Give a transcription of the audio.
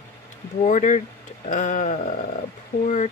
Bordered